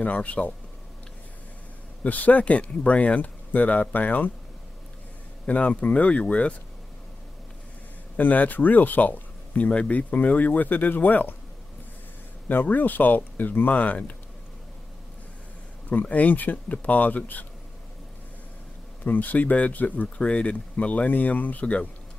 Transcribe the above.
In our salt. The second brand that I found, and I'm familiar with, and that's RealSalt. You may be familiar with it as well. Now, real salt is mined from ancient deposits from seabeds that were created millenniums ago.